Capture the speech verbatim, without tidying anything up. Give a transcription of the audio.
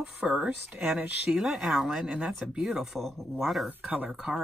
First, and it's Sheila Allen, and that's a beautiful watercolor card.